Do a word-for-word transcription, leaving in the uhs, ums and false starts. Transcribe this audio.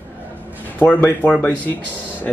four by four by six.